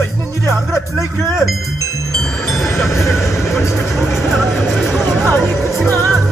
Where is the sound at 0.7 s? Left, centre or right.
Centre.